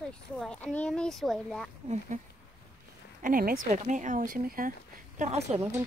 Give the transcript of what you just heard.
สวยๆ อันนี้ไม่สวยแล้ว อือฮึ อันไหนไม่สวยก็ไม่เอาใช่ไหมคะ ต้องเอาสวยเหมือนคน